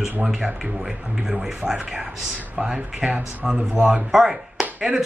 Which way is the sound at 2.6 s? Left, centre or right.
Centre.